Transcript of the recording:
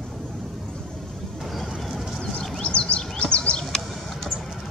(no speech)